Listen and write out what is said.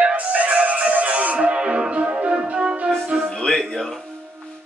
This is lit, yo.